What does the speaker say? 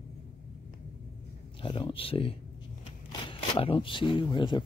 I don't see where they're